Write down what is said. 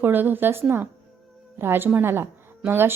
फोडत होतास ना? राज म्हणाला. मगाशी.